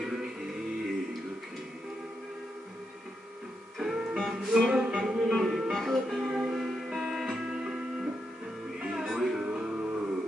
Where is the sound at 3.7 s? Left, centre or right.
Centre.